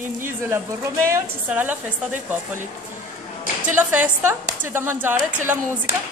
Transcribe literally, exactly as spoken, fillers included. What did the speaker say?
In Isola Borromeo ci sarà la festa dei popoli. C'è la festa, c'è da mangiare, c'è la musica.